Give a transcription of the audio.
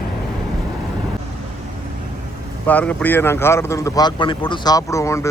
பாருங்க, இப்படியே நான் கார் எடுத்து வந்து பார்க் பண்ணி போட்டு சாப்பிடுவோம்.